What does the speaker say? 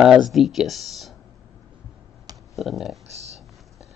Brazdeikis for the Knicks.